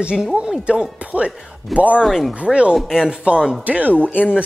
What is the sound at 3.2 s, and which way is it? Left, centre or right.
Speech, right.